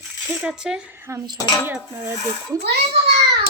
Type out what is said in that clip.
ঠিক আছে, আমি সাজিয়ে আপনারা দেখুন।